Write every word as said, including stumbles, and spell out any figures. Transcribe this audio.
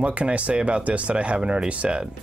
What can I say about this that I haven't already said?